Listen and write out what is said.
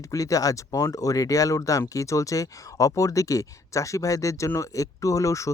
গুলিতে আজ পন্ড ও রেডি আলুর দাম কী চলছে। অপরদিকে চাষি ভাইদের জন্য একটু হলেও।